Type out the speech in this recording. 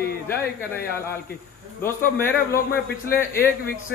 जय कन्हैया लाल की। दोस्तों मेरे व्लॉग में पिछले एक वीक से।